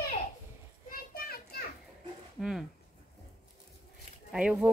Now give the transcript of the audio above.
Aí eu vou